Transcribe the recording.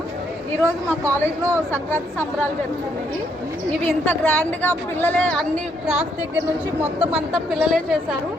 ఈరోజు మా కాలేజ్లో సంక్రాంతి సంబరాలు జరుగుతున్నాయి. ఇవి ఇంత గ్రాండ్గా పిల్లలే అన్ని క్రాఫ్ట్ దగ్గర నుంచి మొత్తం అంతా పిల్లలే చేశారు.